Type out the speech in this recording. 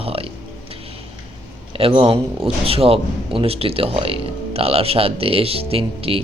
হয় এবং উৎসব অনুষ্ঠিত হয়। তালাশা দেশ তিনটি।